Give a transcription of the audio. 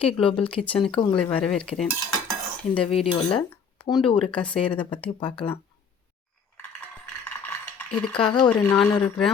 Global கிச்சனுக்கு உங்களை வரவேற்கிறேன். இந்த வீடியோவில் பூண்டு ஊறுகாய் செய்கிறத பற்றி பார்க்கலாம். இதுக்காக ஒரு 400 கிராம்.